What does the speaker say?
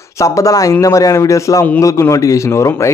So அப்போ தான் நான் இந்த மாதிரியான வீடியோஸ்லாம் உங்களுக்கு நோட்டிஃபிகேஷன் வரும்.